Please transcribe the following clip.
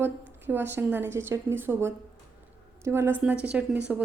किंवा शेंगदाण्याच्या चटणीसोबत किंवा लसणाच्या चटणीसोबत.